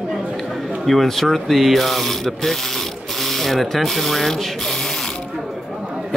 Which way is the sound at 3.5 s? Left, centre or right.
Centre.